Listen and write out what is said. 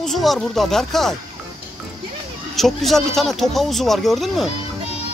Havuzu var burada Berkay. Çok güzel bir tane top havuzu var, gördün mü?